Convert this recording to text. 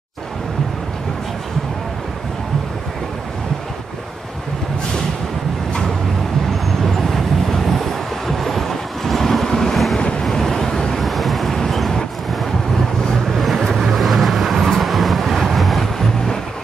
(no speech)